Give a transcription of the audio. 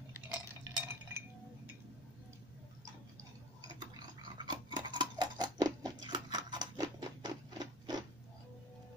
(no speech)